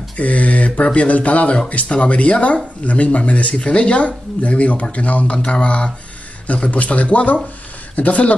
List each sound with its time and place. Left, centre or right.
0.2 s speech: left